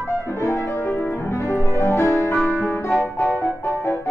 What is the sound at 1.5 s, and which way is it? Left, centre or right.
Music, left.